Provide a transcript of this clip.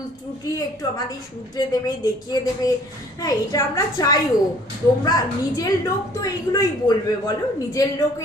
ত্রুটি একটু আমাদের শুধরে দেবে, দেখিয়ে দেবে। হ্যাঁ, এটা আমরা চাইও। তোমরা নিজের লোক তো এইগুলোই বলবে, বলো, নিজের লোক।